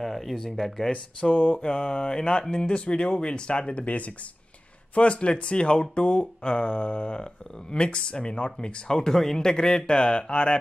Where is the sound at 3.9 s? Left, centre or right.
Left.